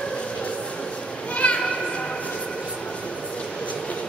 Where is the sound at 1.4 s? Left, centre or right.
Left.